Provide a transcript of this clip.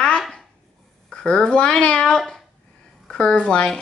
Curve line out, curve line